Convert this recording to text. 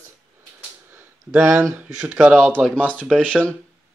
Then you should cut out like masturbation.